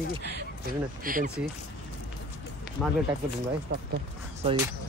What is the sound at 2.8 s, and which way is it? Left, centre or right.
Speech, centre.